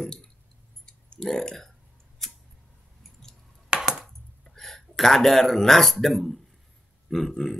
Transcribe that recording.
Nah. Kader Nasdem.